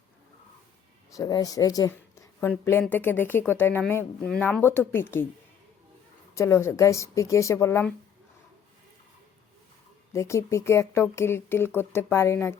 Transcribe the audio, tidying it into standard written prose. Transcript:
So guys, এই যে এখন প্লেন থেকে দেখি কোথায় নামে, নামবো তো পিকেই। চলো গাইস, পিকে এসে বললাম, দেখি পিকে একটাও কিল টিল করতে পারি না।